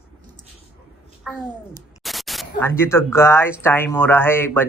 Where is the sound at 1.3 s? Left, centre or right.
Centre.